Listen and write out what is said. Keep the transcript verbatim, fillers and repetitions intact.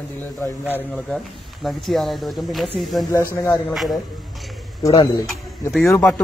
വണ്ടിയിൽ ഡ്രൈവും കാര്യങ്ങളൊക്കെ നമുക്ക് ചെയ്യാനായിട്ട് പറ്റും. പിന്നെ സീറ്റ് വെന്റിലേഷനും കാര്യങ്ങളൊക്കെ ദേ ഇവിടെ കണ്ടില്ലേ? ഇപ്പൊ ഈ ഒരു ബട്ടൺ.